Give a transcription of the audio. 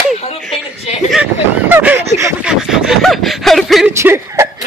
How to paint a chair. How to paint a chair.